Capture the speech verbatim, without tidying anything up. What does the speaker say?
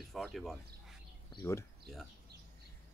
Forty-one. Very good. Yeah.